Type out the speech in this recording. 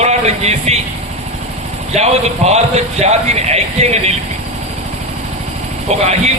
పోరాటం చేసి యావత్ భారత జాతిని ఐక్యంగా నిలిపి ఒక.